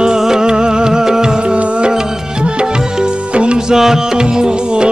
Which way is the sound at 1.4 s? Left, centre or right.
Right.